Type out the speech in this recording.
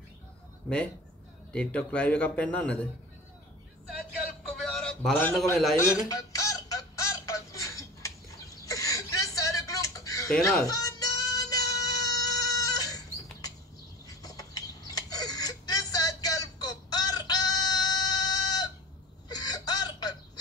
මේ TikTok live එකක් පෙන්නන්නද? බලන්නකො මේ ලයිව් එක. පේනවද?